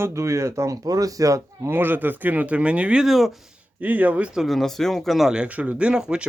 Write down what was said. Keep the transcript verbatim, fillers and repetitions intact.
Годує там поросят. Можете скинути мені відео, і я виставлю на своєму каналі, якщо людина хоче.